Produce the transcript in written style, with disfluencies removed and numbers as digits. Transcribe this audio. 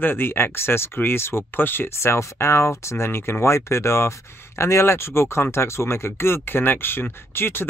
That the excess grease will push itself out and then you can wipe it off, and the electrical contacts will make a good connection due to